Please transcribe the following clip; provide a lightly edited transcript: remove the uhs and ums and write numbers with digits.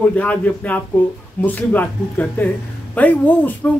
जहाँ भी अपने आप को मुस्लिम राजपूत कहते हैं, भाई वो उसमें।